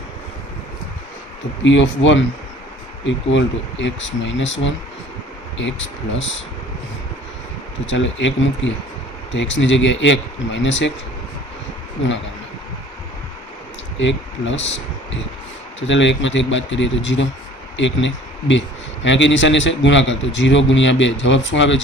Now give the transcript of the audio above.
તો P of one equal to x minus one, x plus. તો ચાલો, એક મૂકીએ તો એક્સની જગ્યાએ એક માઇનસ એક, ગુણાકારમાં એક પ્લસ એક. તો ચાલો, એકમાંથી એક બાદ કરીએ તો જીરો, એક ને બે. અહીંયા કઈ નિશાની છે? ગુણાકાર. તો જીરો ગુણ્યા બે, જવાબ શું આવે?